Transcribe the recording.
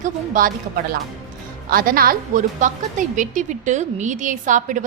மிகவும் பாதிக்கப்படலாம். அதனால் ஒரு பக்கத்தை வெட்டிவிட்டு மீதியை சாப்பிடுவது.